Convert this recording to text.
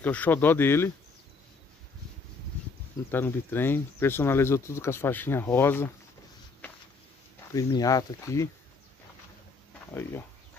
Que é o xodó dele. Não tá no bitrem. Personalizou tudo com as faixinhas rosa. Premiato aqui. Aí, ó.